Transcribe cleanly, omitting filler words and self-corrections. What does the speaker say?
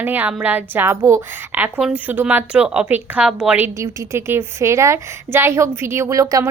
আমরা যাব। এখন শুধুমাত্র অপেক্ষা বরের ডিউটি থেকে ফেরার। যাই হোক, ভিডিওগুলো কেমন।